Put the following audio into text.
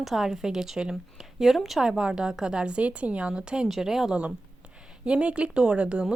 Tarife geçelim. Yarım çay bardağı kadar zeytinyağını tencereye alalım. Yemeklik doğradığımız